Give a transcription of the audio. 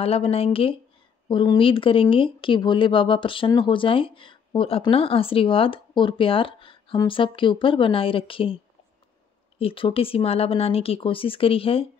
माला बनाएंगे और उम्मीद करेंगे कि भोले बाबा प्रसन्न हो जाएं और अपना आशीर्वाद और प्यार हम सब के ऊपर बनाए रखें। एक छोटी सी माला बनाने की कोशिश करी है।